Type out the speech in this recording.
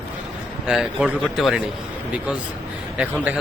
Control করতে পারিনি, because এখন দেখা।